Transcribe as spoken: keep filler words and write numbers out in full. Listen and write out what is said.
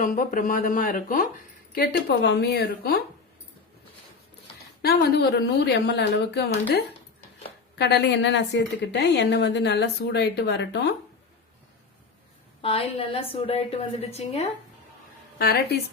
ரொம்ப பிரமாதமா இருக்கும், கெட்டு போகாமையும் இருக்கும். நான் வந்து ஒரு நூறு எம்எல் அளவுக்கு வந்து கடலை எண்ணெய் நான் சேர்த்துக்கிட்டேன். எண்ணெய் வந்து நல்லா சூடாயிட்டு வரட்டும். ஆயில் நல்லா சூடாயிட்டு வந்துடுச்சுங்க. அரை டீஸ்பூன்.